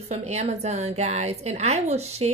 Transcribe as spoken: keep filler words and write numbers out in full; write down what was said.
From Amazon, guys, and I will share.